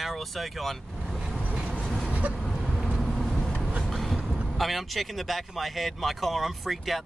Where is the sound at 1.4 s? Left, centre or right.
Right.